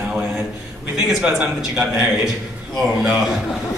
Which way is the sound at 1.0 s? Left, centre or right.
Centre.